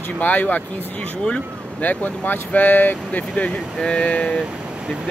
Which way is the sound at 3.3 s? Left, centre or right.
Left.